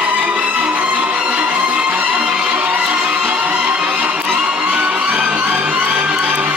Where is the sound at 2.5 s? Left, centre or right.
Right.